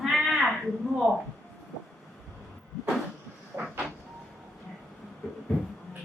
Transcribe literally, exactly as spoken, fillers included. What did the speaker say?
ห้าถึงหก